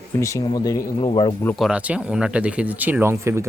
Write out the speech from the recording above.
ফিনিশিংয়ের মধ্যে এগুলো ওয়ার্কগুলো করা আছে। ওনাটা দেখিয়ে দিচ্ছি, লং ফেব্রিক।